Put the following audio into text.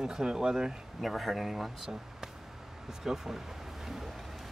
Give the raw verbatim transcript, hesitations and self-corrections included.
Inclement weather never hurt anyone, so let's go for it.